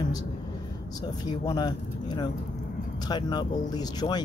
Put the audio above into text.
So if you want to, you know, tighten up all these joints.